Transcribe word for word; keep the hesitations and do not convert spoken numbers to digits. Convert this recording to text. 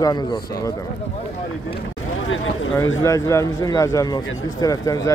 Canınız olsun, o demək. Yəni, izləyicilərimizin nəzərində olsun. Biz tərəfdən.